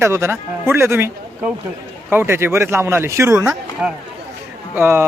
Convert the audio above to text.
होतं ना? कुठले तुम्ही? कवठ. कवठ्याचे, बरेच लांबून आले. शिरूर ना? हा.